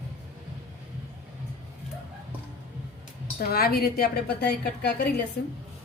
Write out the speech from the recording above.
તો આવી રીતે આપણે બધા કટકા કરી લેશું.